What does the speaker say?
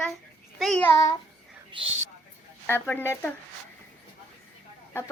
તૈયાર. આપણને તો.